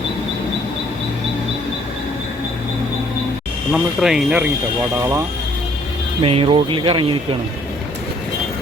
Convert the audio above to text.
നമ്മൾ ട്രെയിനിൽ ഇറങ്ങിട്ടോ വടാള മെയിൻ റോഡിലേക്ക് ഇറങ്ങി നിൽക്കുകയാണ്.